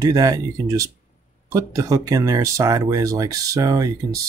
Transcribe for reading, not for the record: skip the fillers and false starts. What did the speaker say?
Do that, you can just put the hook in there sideways like so. You can